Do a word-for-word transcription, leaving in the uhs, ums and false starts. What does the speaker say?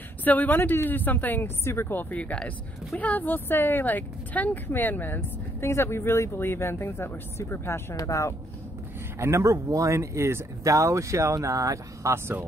So we wanted to do something super cool for you guys. We have, we'll say, like ten commandments, things that we really believe in, things that we're super passionate about. And number one is thou shalt not hustle.